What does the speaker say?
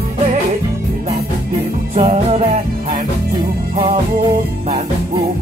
Bring it, like it's a back and to hold man.